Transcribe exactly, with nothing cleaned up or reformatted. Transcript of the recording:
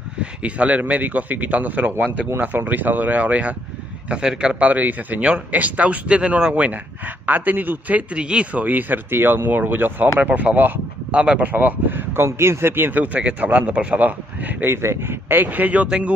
Y sale el médico así quitándose los guantes con una sonrisa de oreja a oreja. Se acerca al padre y dice: señor, está usted de enhorabuena, ha tenido usted trillizo. Y dice el tío muy orgulloso: hombre, por favor, hombre, por favor, ¿con quince piensa usted que está hablando, por favor? Le dice: es que yo tengo